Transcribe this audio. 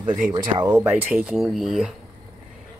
The paper towel by taking the